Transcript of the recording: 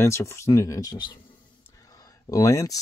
Lance